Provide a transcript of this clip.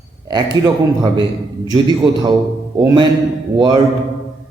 একই রকমভাবে যদি কোথাও ওমেন ওয়ার্ড।